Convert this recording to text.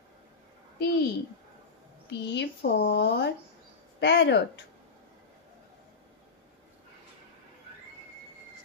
P. P for parrot.